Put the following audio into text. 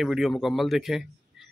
Video मुकम्मल देखें।